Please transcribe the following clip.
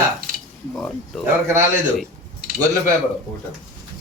ఎవరికి రాలేదు గొర్రెల పేపర్?